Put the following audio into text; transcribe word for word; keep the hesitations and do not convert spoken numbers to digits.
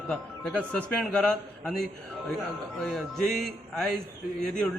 ताका सस्पेंड करात आनी जी आयज येदी व्हडली.